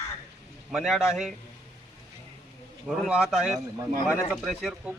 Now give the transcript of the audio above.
मन्याड आहे, भरून वाहत आहेत. पाण्याचं प्रेशर खूप.